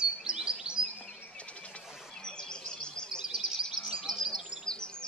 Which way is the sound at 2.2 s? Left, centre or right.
Left.